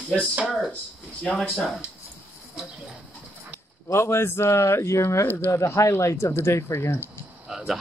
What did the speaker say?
Yes, sirs. See y'all next time. What was the highlight of the day for you? The